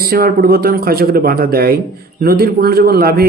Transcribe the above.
সীমার পরিবর্তন ক্ষয়চক্রে বাধা দেয়। নদীর পুনর্জীবন লাভে।